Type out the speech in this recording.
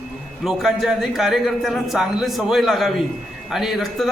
लोकांच्या आणि कार्यकर्त्यांना चांगली सवय लागावी आणि रक्तदान.